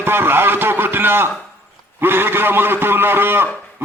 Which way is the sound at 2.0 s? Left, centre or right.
Right.